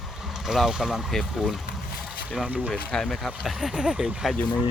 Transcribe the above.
เรากำลังเทปูน พี่น้องดูเห็นใครไหมครับ เห็นใครอยู่ใน